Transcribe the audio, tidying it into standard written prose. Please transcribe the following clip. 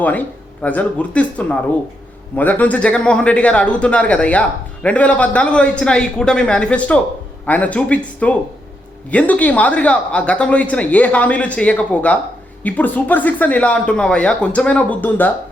అని ప్రజలు గుర్తిస్తున్నారు. మొదటి నుంచి జగన్మోహన్ రెడ్డి గారు అడుగుతున్నారు కదయ్యా, 2014లో ఇచ్చిన ఈ కూటమి మేనిఫెస్టో ఆయన చూపిస్తూ ఎందుకు ఈ మాదిరిగా ఆ గతంలో ఇచ్చిన ఏ హామీలు చేయకపోగా ఇప్పుడు సూపర్ 6 అని ఇలా అంటున్నావయ్యా, కొంచెమైనా బుద్ధి ఉందా?